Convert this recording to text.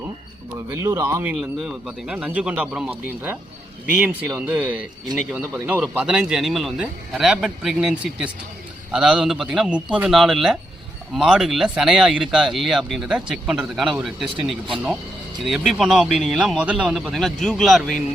இப்போ வெள்ளூர் ஆவின்லேருந்து பார்த்தீங்கன்னா நஞ்சுகொண்டாபுரம் அப்படின்ற பிஎம்சியில் வந்து இன்றைக்கி வந்து பார்த்திங்கன்னா ஒரு 15 அனிமல் வந்து rapid pregnancy test, அதாவது வந்து பார்த்திங்கன்னா 30 நாளில் மாடுகளில் சனையாக இருக்கா இல்லையா அப்படின்றத செக் பண்ணுறதுக்கான ஒரு டெஸ்ட் இன்றைக்கி பண்ணோம். இது எப்படி பண்ணோம் அப்படின்னீங்கன்னா, முதல்ல வந்து பார்த்திங்கன்னா ஜூகுலார் வெயின்.